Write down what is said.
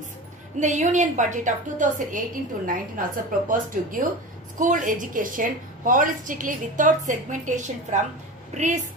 In the Union Budget of 2018 to 19 also proposed to give school education holistically without segmentation from pre